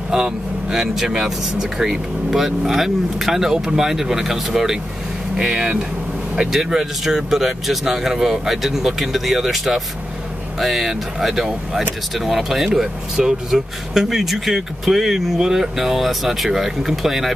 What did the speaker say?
And Jim Matheson's a creep. But I'm kind of open-minded when it comes to voting. And I did register, but I'm just not going to vote. I didn't look into the other stuff, and I just didn't want to play into it. So that means you can't complain, whatever. No, that's not true. I can complain. I